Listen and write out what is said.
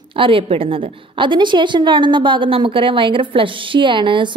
അറിയപ്പെടുന്നത്. അതിനുശേഷം കാണുന്ന ഭാഗം നമുക്കറിയാം ഭയങ്കര ഫ്ലഷിയാണ്.